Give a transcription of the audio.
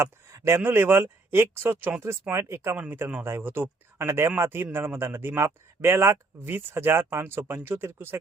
ડેમનું level 134.51 metre નોંધાયું હતું અને ડેમમાંથી નર્મદા નદીમાં 2,20,575 ક્યુસેક.